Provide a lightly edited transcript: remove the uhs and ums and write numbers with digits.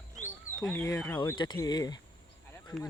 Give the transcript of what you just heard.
พรุ่งนี้เราจะเท พื้น